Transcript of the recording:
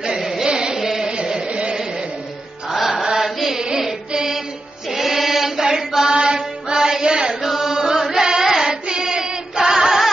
ஆலிட்டு சேல்கள் பாய் வயலூரத்தில்.